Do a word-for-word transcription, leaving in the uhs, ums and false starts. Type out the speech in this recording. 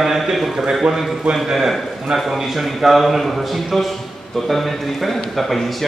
Porque recuerden que pueden tener una condición en cada uno de los recintos totalmente diferente, etapa inicial.